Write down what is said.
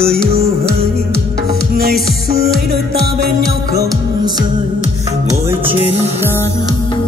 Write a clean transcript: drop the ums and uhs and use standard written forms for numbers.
Người yêu hỡi, ngày xưa ấy đôi ta bên nhau không rời, ngồi trên cát.